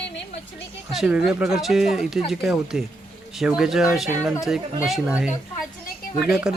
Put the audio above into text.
असे वेगवेगळ्या प्रकारचे इथे जे काय होते, शेवग्याच्या शेंगांचं एक मशीन आहे. वेगवेगळ्या.